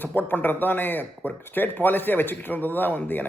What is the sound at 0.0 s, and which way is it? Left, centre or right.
A man's voice, left.